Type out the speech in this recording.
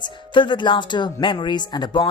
Filled with laughter, memories, and a bond.